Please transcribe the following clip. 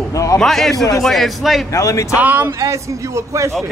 No, my ancestors were enslaved. Now let me tell you. I'm asking you a question.